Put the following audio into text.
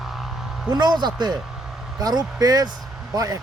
কোনো যাতে কারো পেজ বা।